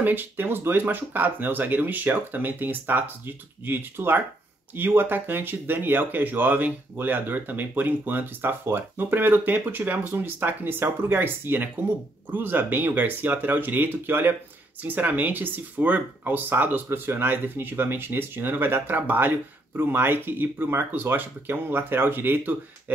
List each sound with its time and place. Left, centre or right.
0.0 s speech: right